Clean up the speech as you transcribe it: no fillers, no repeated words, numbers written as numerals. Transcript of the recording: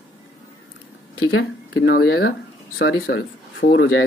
ठीक है, कितना हो जाएगा, सॉरी 4 हो जाएगा।